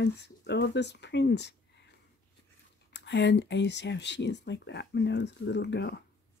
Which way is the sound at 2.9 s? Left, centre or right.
Left.